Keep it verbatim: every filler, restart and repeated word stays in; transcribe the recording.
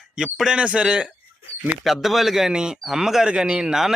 ఎప్పుడైనా సరే మీ పెద్దవాళ్ళు కానీ, అమ్మగారు కానీ, నాన్న.